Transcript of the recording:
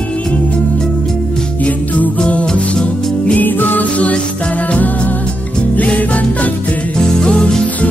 Y en tu gozo mi gozo estará. Levántate con su.